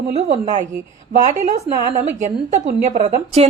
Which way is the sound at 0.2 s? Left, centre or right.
Right.